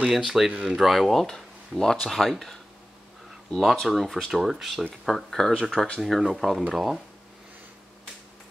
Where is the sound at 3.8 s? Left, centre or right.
Centre.